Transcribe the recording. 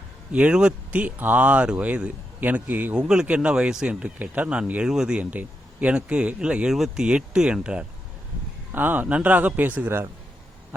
76 வயது. எனக்கு உங்களுக்கு என்ன வயசு என்று கேட்டார். நான் 70 என்றேன். எனக்கு இல்லை 78 என்றார். நன்றாக பேசுகிறார்.